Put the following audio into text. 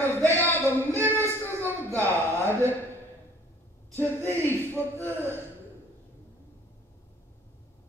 They are the ministers of God to thee for good.